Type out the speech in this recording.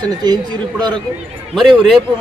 చేయించారు ఇప్పటి వరకు. మరియు రేపు.